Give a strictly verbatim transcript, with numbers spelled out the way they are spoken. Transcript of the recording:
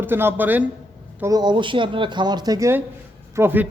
করতে না পারেন, তবে অবশ্যই আপনারা খামার থেকে প্রফিট।